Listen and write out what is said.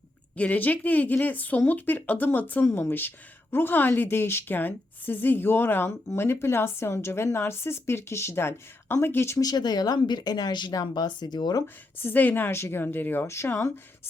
Gelecekle ilgili somut bir adım atılmamış, ruh hali değişken, sizi yoran, manipülasyoncu ve narsist bir kişiden ama geçmişe dayanan bir enerjiden bahsediyorum. Size enerji gönderiyor. Şu an.